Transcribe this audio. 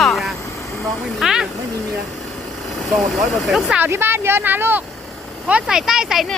เมียน้องไม่มี อะ ไม่มีเมียโสด100% ลูกสาวที่บ้านเยอะนะลูกโค้ชใส่ใต้ใส่เหนือ